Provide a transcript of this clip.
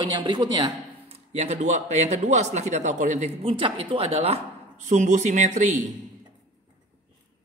Yang berikutnya, yang kedua setelah kita tahu koordinat titik puncak itu adalah sumbu simetri.